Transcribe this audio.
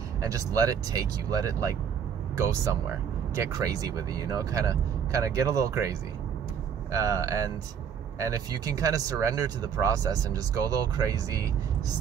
And just let it take you, let it like go somewhere, get crazy with it, you know, kind of get a little crazy. And if you can kind of surrender to the process and just go a little crazy,